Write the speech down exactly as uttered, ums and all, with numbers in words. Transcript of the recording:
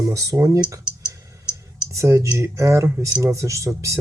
Panasonic C G R вісімнадцять шістсот п'ятдесят.